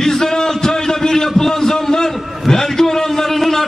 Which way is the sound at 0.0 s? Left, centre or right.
Centre.